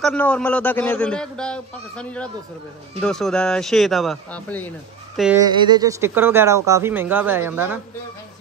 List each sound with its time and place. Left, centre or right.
0.0 s a man's voice: centre
5.4 s speech: centre